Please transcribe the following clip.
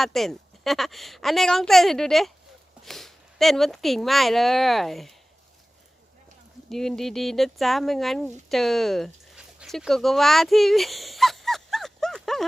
เต้น อันนี้ลองเต้นให้ดูดิ เต้นบนกิ่งไม้เลย ยืนดีๆนะจ๊ะ ไม่งั้นเจอ ชุดโกโกวาที่